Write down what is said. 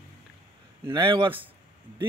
नए वर्ष।